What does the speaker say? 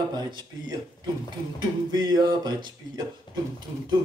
Arbejdsbier, dum dum dum, vi er arbejdsbier, dum dum dum.